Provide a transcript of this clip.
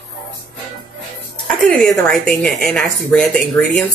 I could have did the right thing and actually read the ingredients.